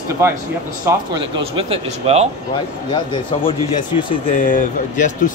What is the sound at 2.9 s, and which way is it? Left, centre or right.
Speech, left.